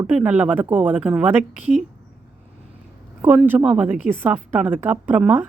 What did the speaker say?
நல்லா வதக்கோ வதக்குன்னு வதக்கி கொஞ்சமாக வதக்கி சாஃப்டானதுக்கு அப்புறமா.